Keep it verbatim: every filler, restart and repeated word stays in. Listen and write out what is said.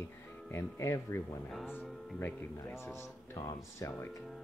And everyone else recognizes Tom Selleck.